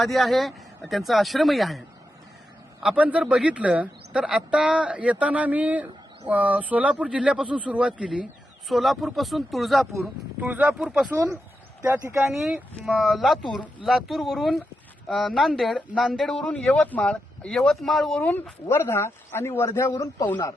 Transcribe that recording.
समाधी आहे, त्यांचा आश्रमही आहे. आपण जर बघितलं तर आत्ता येताना मी सोलापूर जिल्ह्यापासून सुरुवात केली. सोलापूरपासून तुळजापूर, तुळजापूरपासून त्या ठिकाणी लातूर, लातूरवरून नांदेड, नांदेडवरून यवतमाळ, यवतमाळवरून वर्धा आणि वर्ध्यावरून पवनार.